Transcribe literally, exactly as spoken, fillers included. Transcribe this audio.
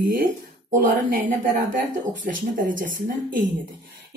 Onların nəyinə bərabərdir? Oksidləşmə dərəcəsindən eynidir.